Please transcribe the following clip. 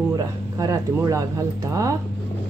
पुरा खराती मुळा घालता.